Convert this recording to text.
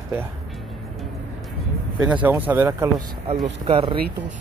Vea. Véngase, vamos a ver acá a los carritos.